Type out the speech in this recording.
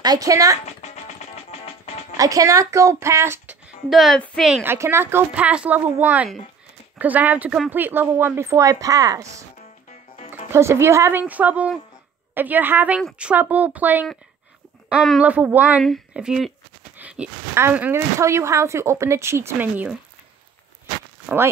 I cannot go past the thing. I cannot go past level 1. Because I have to complete level 1 before I pass. Because if you're having trouble playing level 1, I'm going to tell you how to open the cheats menu. Alright.